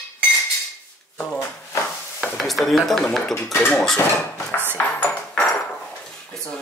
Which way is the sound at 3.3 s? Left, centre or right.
Left.